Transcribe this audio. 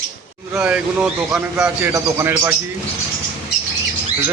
বন্ধুরা, এগুলো দোকানেতে আছে, এটা দোকানের পাখি।